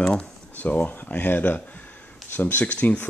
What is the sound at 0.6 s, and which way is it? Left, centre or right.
Speech, left.